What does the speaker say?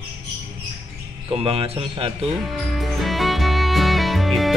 Kembang asem 1.